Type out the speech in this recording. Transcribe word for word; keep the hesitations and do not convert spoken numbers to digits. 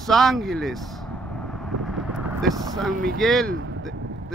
Ángeles, de San Miguel, de,